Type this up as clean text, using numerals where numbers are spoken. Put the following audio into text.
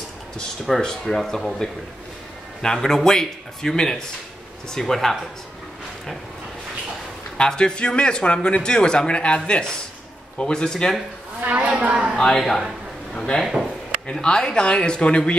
Dispersed throughout the whole liquid. Now I'm going to wait a few minutes to see what happens. Okay? After a few minutes, what I'm going to do is I'm going to add this. What was this again? Iodine. Iodine. Okay? And iodine is going to